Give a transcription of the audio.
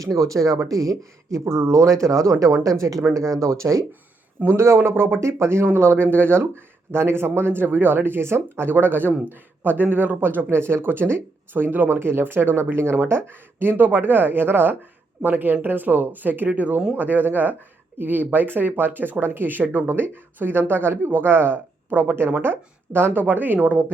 వచ్చాయి కాబట్టి ఇప్పుడు లోన్ అయితే రాదు. అంటే one time settlement కింద వచ్చాయి. ముందుగా ఉన్న ప్రాపర్టీ 1548 గజాలు. దానికి సంబంధించిన వీడియో ఆల్రెడీ చేసాం. అది కూడా గజం 18,000 రూపాయల చొప్పున సేల్కి వచ్చింది. సో ఇందులో మనకి లెఫ్ట్ సైడ్ ఉన్న బిల్డింగ్ అనమాట. దీంతో పాటుగా ఎదర మనకి ఎంట్రన్స్లో సెక్యూరిటీ రూము, అదేవిధంగా ఇవి బైక్స్ అవి పార్క్ చేసుకోవడానికి షెడ్ ఉంటుంది. సో ఇదంతా కలిపి ఒక ప్రాపర్టీ అనమాట. దాంతోపాటుగా ఈ 130.